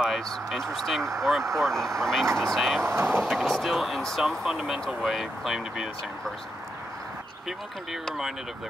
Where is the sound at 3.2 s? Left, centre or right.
Centre.